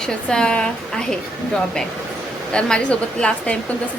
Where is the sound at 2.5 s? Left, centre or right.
Centre.